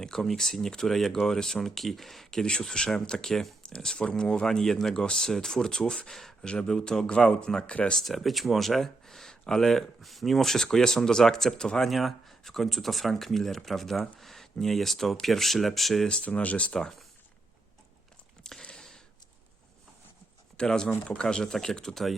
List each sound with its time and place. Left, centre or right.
0.0 s speech: centre
2.3 s speech: centre
4.9 s speech: left
5.2 s speech: centre
6.4 s speech: centre
7.7 s speech: left
7.9 s speech: centre
11.9 s speech: centre
16.2 s speech: left
18.5 s a sound: centre
20.6 s speech: centre